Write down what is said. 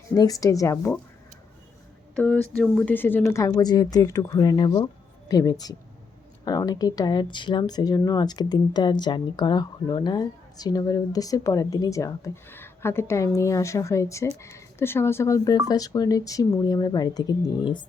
Next day যাব। তো জম্মুতে সেজন্য থাকবো, যেহেতু একটু ঘুরে নেব ভেবেছি। আর অনেকেই টায়ার্ড ছিলাম, সেজন্য আজকের দিনটা আর জার্নি করা হলো না। শ্রীনগরের উদ্দেশ্যে পরের দিনই যাওয়া হবে। হাতে টাইম নিয়ে আসা হয়েছে। তো সকাল সকাল ব্রেকফাস্ট করে নিচ্ছি। মুড়ি আমরা বাড়ি থেকে নিয়ে এসেছি।